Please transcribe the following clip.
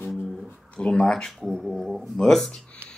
lunático Musk.